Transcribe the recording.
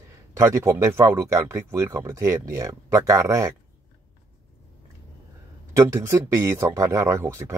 เท่าที่ผมได้เฝ้าดูการพลิกฟื้นของประเทศเนี่ยประการแรก จนถึงสิ้นปี 2565